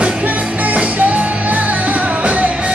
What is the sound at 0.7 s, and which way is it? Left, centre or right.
Music, right.